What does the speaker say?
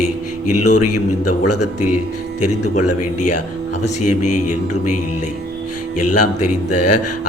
எல்லோரையும் இந்த உலகத்தில் தெரிந்து கொள்ள வேண்டிய அவசியமே என்றுமே இல்லை. எல்லாம் தெரிந்த.